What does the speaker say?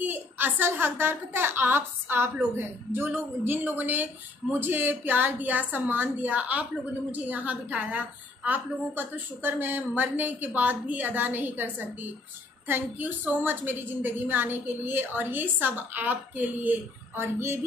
असल हकदार पता है आप लोग हैं, जिन लोगों ने मुझे प्यार दिया, सम्मान दिया, आप लोगों ने मुझे यहाँ बिठाया। आप लोगों का तो शुक्र मैं मरने के बाद भी अदा नहीं कर सकती। Thank you so much मेरी ज़िंदगी में आने के लिए, और ये सब आपके लिए, और ये भी।